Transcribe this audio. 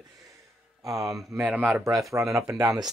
Man, I'm out of breath running up and down the